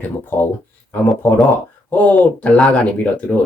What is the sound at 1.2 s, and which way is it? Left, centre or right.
Speech, left.